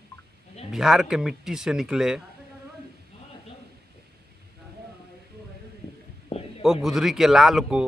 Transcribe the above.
बिहार के मिट्टी से निकले ओ गुदरी के लाल को।